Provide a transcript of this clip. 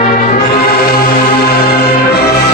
(no speech)